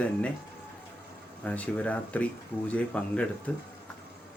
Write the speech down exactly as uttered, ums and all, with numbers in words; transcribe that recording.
തന്നെ ശിവരാത്രി പൂജയിൽ പങ്കെടുത്ത്.